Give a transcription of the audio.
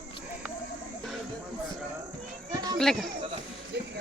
थकले का?